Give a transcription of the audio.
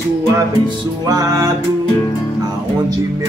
Abençoado, aonde meu